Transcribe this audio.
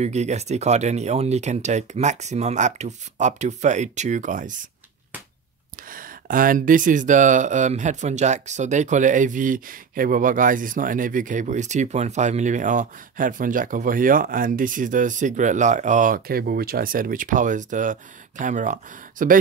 gig SD card, and it only can take maximum up to 32, guys. And this is the headphone jack. So they call it AV cable, but guys, it's not an AV cable, it's 2.5 millimeter headphone jack over here. And this is the cigarette lighter cable, which I said, which powers the camera. So